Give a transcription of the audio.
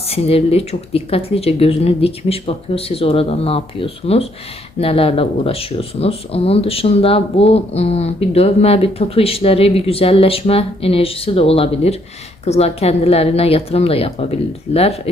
Sinirli, çok dikkatlice gözünü dikmiş bakıyor siz orada ne yapıyorsunuz, nelerle uğraşıyorsunuz. Onun dışında bu bir dövme, bir tatu işleri, bir güzelleşme enerjisi de olabilir. Kızlar kendilerine yatırım da yapabilirler.